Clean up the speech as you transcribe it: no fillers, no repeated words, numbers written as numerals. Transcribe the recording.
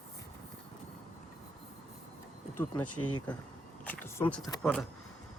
І тут наче є яка. Чи то сонце так падає.